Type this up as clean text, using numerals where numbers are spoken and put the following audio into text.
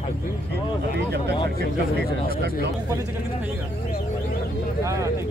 अभी जब तक सर्किट कंप्लीट तब तक। ऊपर नीचे करके दिखाइएगा। हाँ ठीक।